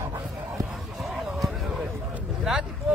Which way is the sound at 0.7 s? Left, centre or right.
Centre.